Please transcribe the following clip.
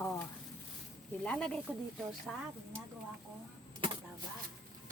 Oh, ilalagay ko dito sa ginagawa ko pataba.